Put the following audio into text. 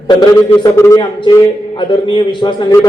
15-20 दिवसापूर्वी आमचे आदरणीय विश्वास नांगरे.